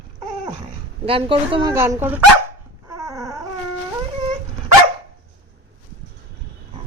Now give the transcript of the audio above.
গান করো তো মা, গান করো।